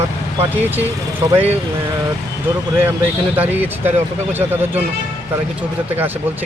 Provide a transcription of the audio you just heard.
পাঠিয়েছি, সবাই জোর করে আমরা এখানে দাঁড়িয়েছি, তারা অপেক্ষা করছি তাদের জন্য। তারা কিছু ভিতর থেকে আসে বলছে।